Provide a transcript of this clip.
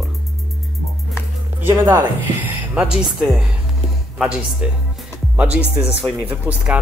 Idziemy dalej. Magisty. Magisty ze swoimi wypustkami.